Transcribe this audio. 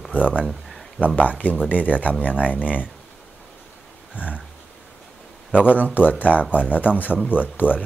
เผื่อมันลำบากยิ่งกว่านี้จะทำยังไงนี่ เราก็ต้องตรวจตาก่อนเราต้องสำรวจตรวจ